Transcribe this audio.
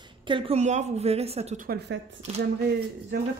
Quelques mois, vous verrez cette toile faite. J'aimerais.